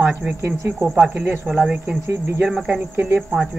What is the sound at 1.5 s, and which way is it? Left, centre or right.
Speech, centre.